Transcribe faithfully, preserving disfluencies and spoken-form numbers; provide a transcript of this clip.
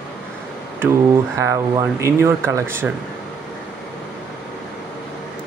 to have one in your collection.